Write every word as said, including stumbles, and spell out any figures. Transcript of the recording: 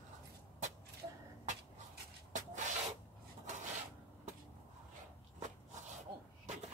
Oh shit.